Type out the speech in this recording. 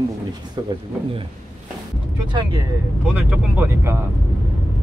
부분이 있어가지고. 네. 초창기에 돈을 조금 버니까.